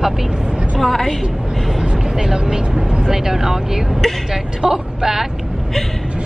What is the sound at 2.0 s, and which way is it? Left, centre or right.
Speech, right.